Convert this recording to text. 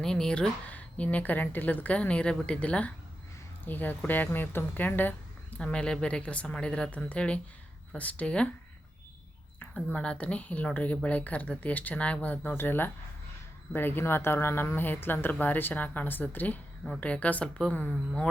ನೀರು ನಿನ್ನೆ ಕರೆಂಟ್ ಇಲ್ಲದಕ್ಕೆ ನೀರೇ ಬಿಟ್ಟಿದ್ದಿಲ್ಲ. ಈಗ ಕುಡಿಯಾಕ ನೀರು ತುಂಬ್ಕೊಂಡು ಆಮೇಲೆ ಬೇರೆ ಕೆಲಸ ಮಾಡಿದ್ರತ್ತಂಥೇಳಿ ಫಸ್ಟಿಗೆ ಅದು ಮಾಡಾತೀನಿ. ಇಲ್ಲಿ ನೋಡ್ರಿ, ಈಗ ಬೆಳಗ್ಗೆ ಕರ್ದೈತಿ, ಎಷ್ಟು ಚೆನ್ನಾಗಿ ಬಂದೈತೆ ನೋಡ್ರಿ ಎಲ್ಲ. ಬೆಳಗಿನ ವಾತಾವರಣ ನಮ್ಮ ಹಿತ್ಲಂದ್ರೆ ಭಾರಿ ಚೆನ್ನಾಗಿ ಕಾಣಿಸ್ತೈತೆ ರೀ. ನೋಡ್ರಿ, ಯಾಕೆ ಸ್ವಲ್ಪ ಮೋಡ.